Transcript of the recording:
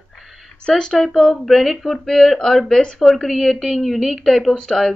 Such type of branded footwear are best for creating unique type of styles.